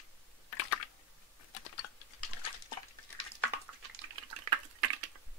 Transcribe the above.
(no speech)